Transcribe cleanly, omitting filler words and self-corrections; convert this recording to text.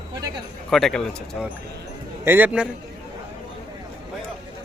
కోటకల్ నుంచి వచ్చా. ఓకే, ఏం చెప్పినారు?